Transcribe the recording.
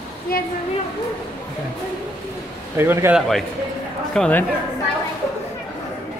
Yeah, no, we're not. Okay. Oh, you want to go that way? Come on then.